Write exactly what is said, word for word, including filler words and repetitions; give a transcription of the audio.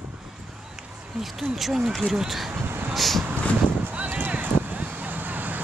Никто ничего не берет.